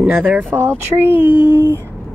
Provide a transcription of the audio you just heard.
Another fall tree.